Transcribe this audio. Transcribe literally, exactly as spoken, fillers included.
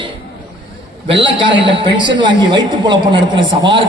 வெள்ளக்காரங்கிட்ட pension வாங்கி வயிற்று பொழப்பு நடத்தின சவார்.